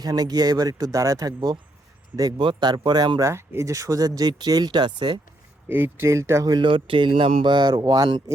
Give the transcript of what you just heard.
এখানে গিয়ে এবার একটু দাঁড়ায় থাকবো, দেখবো। তারপরে আমরা এই যে সোজার যেই ট্রেইলটা আছে, এই ট্রেইলটা হইলো ট্রেইল নাম্বার 1।